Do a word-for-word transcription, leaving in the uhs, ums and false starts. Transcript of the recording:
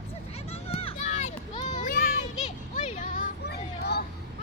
잘 막아. 뭐야 이게 올려 올려.